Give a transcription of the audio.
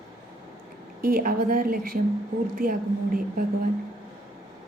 ഈ അവതാരലക്ഷ്യം പൂർത്തിയാകുന്നതോടെ ഭഗവാൻ.